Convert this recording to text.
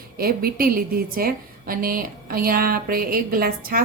એ BT લીધી છે. અને અહીંયા આપણે એક ગ્લાસ છાશ.